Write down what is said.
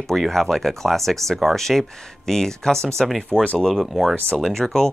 Where you have like a classic cigar shape. The Custom 74 is a little bit more cylindrical.